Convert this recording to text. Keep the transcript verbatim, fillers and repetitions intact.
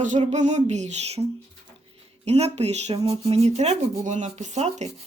Зробимо більшу. І напишемо, от мені треба було написати.